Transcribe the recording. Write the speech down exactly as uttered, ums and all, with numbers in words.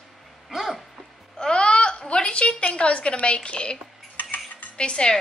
No. Oh, what did you think I was gonna make you? Be serious.